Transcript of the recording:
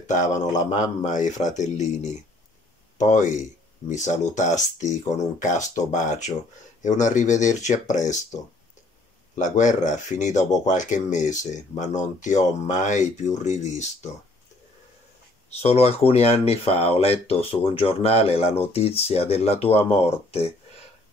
Aspettavano la mamma e i fratellini. Poi mi salutasti con un casto bacio e un arrivederci a presto. La guerra finì dopo qualche mese, ma non ti ho mai più rivisto. Solo alcuni anni fa ho letto su un giornale la notizia della tua morte.